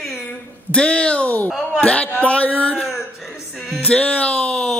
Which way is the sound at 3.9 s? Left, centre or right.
Left.